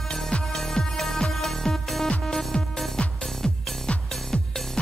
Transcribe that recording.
(no speech)